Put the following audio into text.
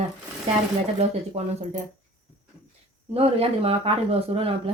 சாரிக்கு மேட்சாக ப்ளவுஸ் தைச்சி போடணும்னு சொல்லிட்டு. இன்னொரு ஏன் தெரியுமா, காட்டன் ப்ளவுஸ் கூட நான்.